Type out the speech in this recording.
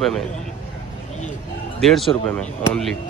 में, 150 रुपये में ओनली।